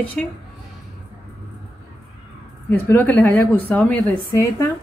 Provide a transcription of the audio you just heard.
Leche. Espero que les haya gustado mi receta.